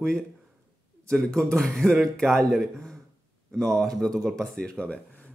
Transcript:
Qui c'è il contropiede del Cagliari. No, ha sembrato un gol pazzesco, vabbè.